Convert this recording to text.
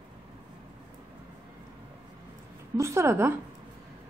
Bu sırada.